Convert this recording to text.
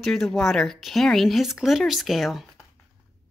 Through the water, carrying his glitter scale.